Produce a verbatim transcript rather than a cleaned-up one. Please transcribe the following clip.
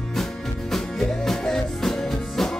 Yes, there's